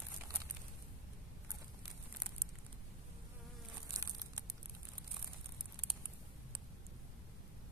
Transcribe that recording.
(no speech)